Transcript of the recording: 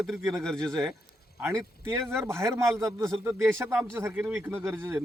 एकत्रित येणं गरजेचं आहे आणि ते जर बाहेर माल जात नसेल तर देशात आमच्यासारख्याने विकणं गरजेचं आहे.